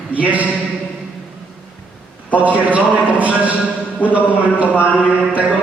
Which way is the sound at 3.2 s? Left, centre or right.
Right.